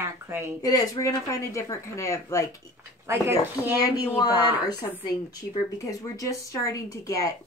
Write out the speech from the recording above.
Crate. It is. We're going to find a different kind of, like, either a candy one box or something cheaper, because we're just starting to get